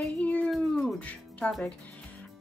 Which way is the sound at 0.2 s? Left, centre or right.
Left.